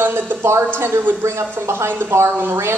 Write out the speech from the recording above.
That the bartender would bring up from behind the bar when Loranne